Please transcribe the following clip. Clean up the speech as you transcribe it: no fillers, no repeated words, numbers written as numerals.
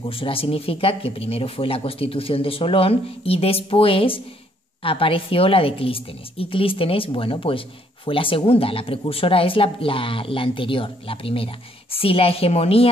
Precursora significa que primero fue la Constitución de Solón y después apareció la de Clístenes. Y Clístenes, bueno, pues fue la segunda, la precursora es la anterior, la primera. Si la hegemonía